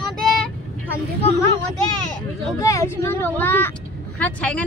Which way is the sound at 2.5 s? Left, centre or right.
Centre.